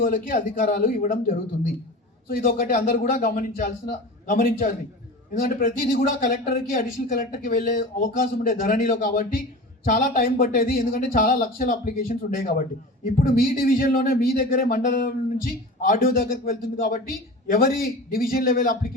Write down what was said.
అధికారాలు ఇవ్వడం జరుగుతుంది. సో ఇదొకటి అందరు కూడా గమనించాలి. ఎందుకంటే ప్రతిదీ కూడా కలెక్టర్కి, అడిషనల్ కలెక్టర్కి వెళ్ళే అవకాశం ఉండే ధరణిలో కాబట్టి చాలా టైం పట్టేది. ఎందుకంటే చాలా లక్షల అప్లికేషన్స్ ఉండేవి కాబట్టి. ఇప్పుడు మీ డివిజన్లోనే మీ దగ్గరే మండలం నుంచి ఆర్డీఓ దగ్గరికి వెళ్తుంది కాబట్టి ఎవరి division level application.